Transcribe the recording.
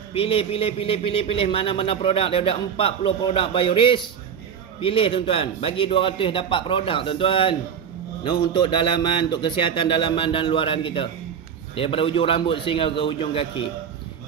Pilih, pilih, pilih, pilih, pilih mana-mana produk daripada 40 produk Biorisk. Pilih tuan-tuan. Bagi 200 dapat produk tuan-tuan. No, untuk dalaman, untuk kesihatan dalaman dan luaran kita. Daripada ujung rambut sehingga ke ujung kaki.